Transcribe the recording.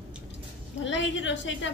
ଭଲ ହେଇଛି ରୋଷେଇଟା।